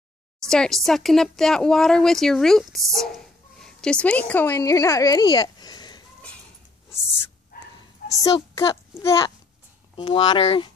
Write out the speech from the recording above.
Start sucking up that water with your roots. Just wait, Kowen, you're not ready yet. Soak up that water.